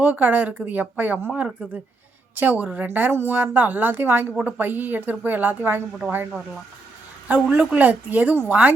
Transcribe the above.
கடை இருக்குது, எப்போ எம்மா இருக்குது. ச்சே, ஒரு 2000 3000 தான் எல்லாத்தையும் வாங்கி போட்டு பை எடுத்துகிட்டு போய் எல்லாத்தையும் வாங்கி போட்டு வாங்கிட்டு வரலாம். அது உள்ளுக்குள்ளே எதுவும் வாங்கி.